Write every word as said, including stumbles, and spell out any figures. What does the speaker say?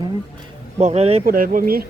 บอกได้เลยผู้ใดบ่มี